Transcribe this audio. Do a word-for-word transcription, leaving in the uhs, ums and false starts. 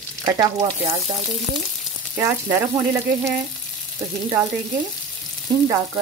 कटा हुआ प्याज डाल देंगे। प्याज नरम होने लगे हैं तो हींग डाल देंगे। हींग डालकर।